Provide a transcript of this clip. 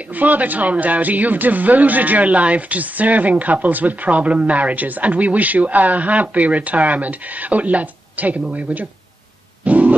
Father Tom Dowty, you've devoted your life to serving couples with problem marriages, and we wish you a happy retirement. Oh, lads, take him away, would you?